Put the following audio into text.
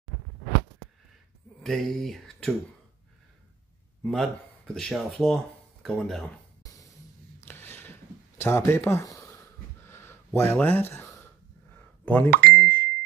Day 2. Mud for the shower floor going down. Tar paper, wire lead, bonding flange.